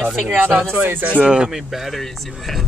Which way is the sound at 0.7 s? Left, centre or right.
Right.